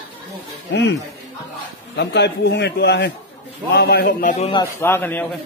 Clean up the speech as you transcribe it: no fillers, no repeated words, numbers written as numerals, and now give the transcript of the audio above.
Lamkai pu hung e tua hi. Ma vaihopna tun la sa ka neo hi.